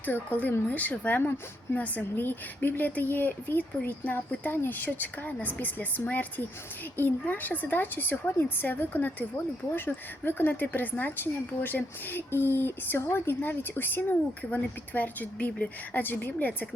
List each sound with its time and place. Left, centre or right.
0.0 s speech: left